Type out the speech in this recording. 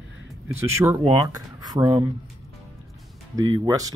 It's a short walk from the West